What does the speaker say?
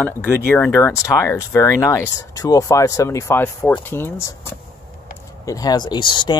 Goodyear Endurance tires, very nice. 205/75 14s. It has a